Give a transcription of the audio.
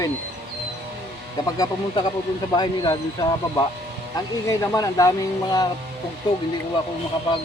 Kapag ka pumunta ka po dun sa bahay nila, dun sa baba, ang ingay naman, ang daming mga tugtog, hindi ko ako makapag.